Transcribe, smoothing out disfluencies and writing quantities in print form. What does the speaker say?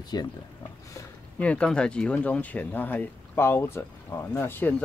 见的啊，因为刚才几分钟前它还包着啊，那现在。